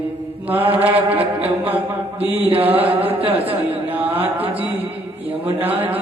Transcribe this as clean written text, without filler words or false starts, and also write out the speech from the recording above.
મારા ઘટમાં બિરાજતા શ્રીનાથજી, યમુનાજી.